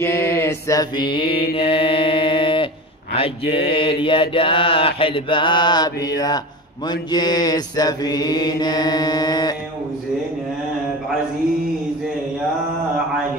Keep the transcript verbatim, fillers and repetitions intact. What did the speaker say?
السفينة، عجل يا داح الباب يا منجي السفينة. وزينب عزيزة يا علي.